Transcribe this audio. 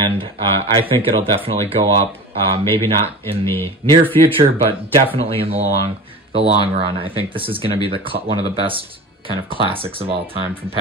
I think it'll definitely go up, maybe not in the near future, but definitely in the long run. I think this is going to be one of the best kind of classics of all time from